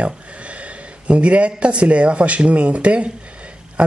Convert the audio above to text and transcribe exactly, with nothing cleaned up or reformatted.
In diretta si leva facilmente.